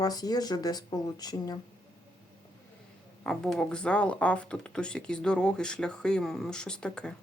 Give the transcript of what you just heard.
Вас є ЖД сполучення? Або вокзал, авто, тут ось якісь дороги, шляхи, ну, щось таке.